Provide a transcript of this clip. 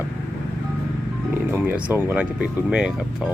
นี่น้องเหมียวส้มกำลังจะเป็นคุณแม่ครับท้